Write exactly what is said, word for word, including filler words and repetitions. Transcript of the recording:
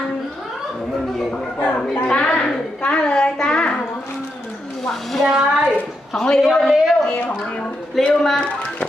ไม่มีไม่พ่อไม่มี ต้าต้าเลยต้า ยาย ของเร็ว เร็ว เร็วของเร็ว เร็วมา